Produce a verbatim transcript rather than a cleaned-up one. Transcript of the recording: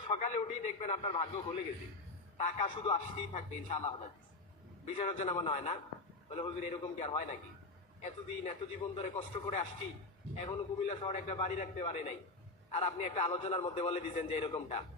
সকালে উঠেই দেখবেন আপনার ভাগ্য খুলে গেছে, টাকা শুধু আসতেই থাকবে ইনশাআল্লাহ। বিশেষ হচ্ছে না মনে হয় না? বলে হুজুর এরকম কি আর হয় নাকি? এতদিন এত জীবন ধরে কষ্ট করে আসছি, এখনো কুমিল্লা শহরে একটা বাড়ি রাখতে পারে নাই, আর আপনি একটা আলোচনার মধ্যে বলে দিয়েছেন যে এরকমটা।